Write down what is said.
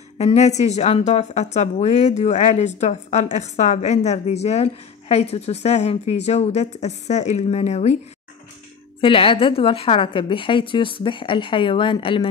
الناتج عن ضعف التبويض، يعالج ضعف الإخصاب عند الرجال، حيث تساهم في جودة السائل المنوي في العدد والحركة، بحيث يصبح الحيوان المنوي.